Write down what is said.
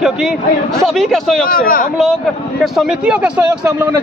क्योंकि सभी के सहयोग से, हम लोग के समितियों के सहयोग से हम लोगों ने।